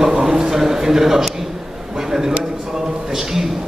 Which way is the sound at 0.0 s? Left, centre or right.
Centre.